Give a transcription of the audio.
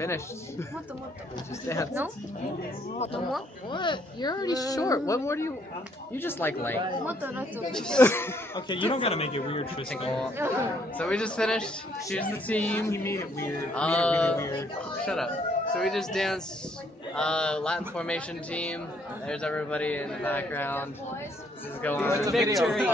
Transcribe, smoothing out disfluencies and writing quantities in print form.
Finished. We just danced. No? No more? What? You're already short. What more do you... You just like length. Okay, you don't gotta make it weird, Tristan. So we just finished. Here's the team. He made it weird. He made it really weird. Shut up. So we just danced. Latin formation team. There's everybody in the background. This is going on. Victory.